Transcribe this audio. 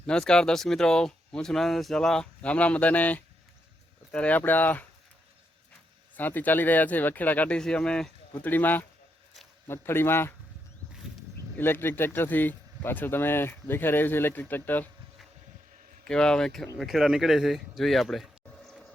નમસ્કાર દર્શક મિત્રો, હું છું નરેશ ઝાલા. રામ રામ બધાને. અત્યારે આપણે આ સાંતી ચાલી રહ્યા છે, વખેડા કાઢી છીએ અમે ભૂતળીમાં, મગફળીમાં, ઇલેક્ટ્રિક ટ્રેક્ટરથી. પાછળ તમે દેખાઈ રહ્યું છે ઇલેક્ટ્રિક ટ્રેક્ટર. કેવા વખેડા નીકળે છે જોઈએ આપણે.